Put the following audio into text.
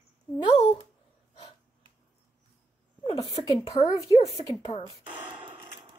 No. I'm not a freaking perv. You're a freaking perv.